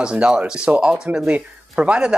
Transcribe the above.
So ultimately, provided that